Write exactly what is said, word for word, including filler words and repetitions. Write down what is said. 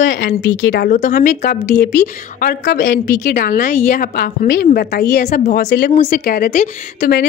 NPK डालो। तो हमें कब डीएपी और कब एनपीके डालना है ये आप, आप हमें बताइए। ऐसा बहुत से लोग मुझसे कह रहे थे, तो मैंने।